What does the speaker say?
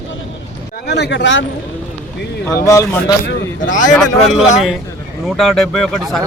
Alwal mandal యాప్రాల్లోని 171.